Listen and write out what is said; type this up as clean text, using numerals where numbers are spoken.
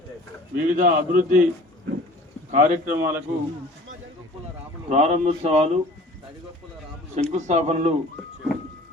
వివిధ అభివృద్ధి కార్యక్రమాలకు ప్రారంభోత్సవాలు, శంకుస్థాపనలు.